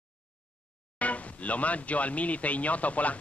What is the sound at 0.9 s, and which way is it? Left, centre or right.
Speech, left.